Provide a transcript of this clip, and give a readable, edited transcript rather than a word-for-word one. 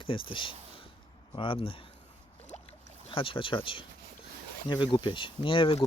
Jesteś. Ładny. Chodź, chodź, chodź. Nie wygłupiaj się. Nie wygłupiaj.